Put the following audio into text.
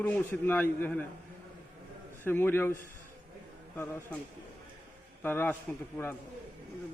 গুরু মুর্শিদ নাই যেখানে, সে মরিয়াও তার শান্তি, তার রাজ পর্যন্ত পুরা।